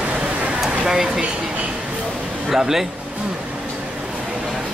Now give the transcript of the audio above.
Very tasty. Lovely.